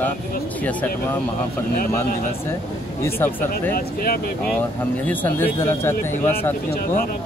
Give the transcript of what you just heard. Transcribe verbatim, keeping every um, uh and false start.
छियासठवां महापरिनिर्वाण दिवस है। इस अवसर पे और हम यही संदेश देना चाहते हैं युवा साथियों को।